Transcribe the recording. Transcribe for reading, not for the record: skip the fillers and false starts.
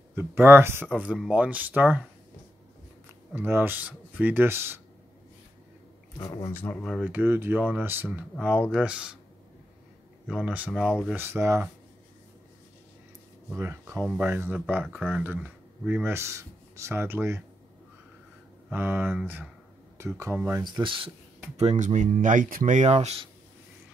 The Birth of the Monster. And there's Vidus. That one's not very good. Jonas and Algus. Jonas and Algus there. With the combines in the background, and Remus, sadly. And two combines. This brings me nightmares.